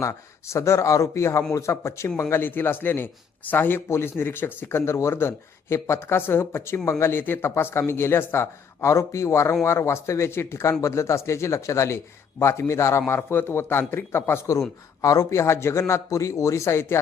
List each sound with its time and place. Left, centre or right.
0.0 s speech: left
2.3 s speech: left
15.0 s a man's voice: left
15.4 s speech: left